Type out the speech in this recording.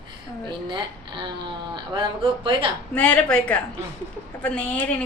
പിന്നെ അപ്പൊ നമുക്ക് പോയേക്കാം. നേരെ പോയേക്കാം. അപ്പൊ നേരെ ഇനി.